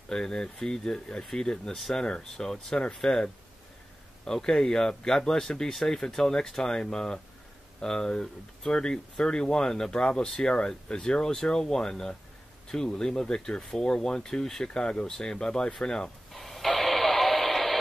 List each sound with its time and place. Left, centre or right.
0.1 s speech: left
2.3 s speech: centre
6.7 s speech: left
10.2 s speech: centre
10.9 s speech: left
14.6 s speech: left
16.3 s radio: centre